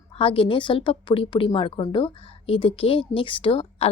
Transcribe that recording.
ಹಾಗೆಯೇ ಸ್ವಲ್ಪ ಪುಡಿ ಪುಡಿ ಮಾಡಿಕೊಂಡು ಇದಕ್ಕೆ ನೆಕ್ಸ್ಟು.